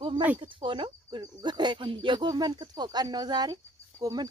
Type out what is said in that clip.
ጎመን ክትፎ ነው። የጎመን ክትፎ ቀን ነው ዛሬ። ጎመን።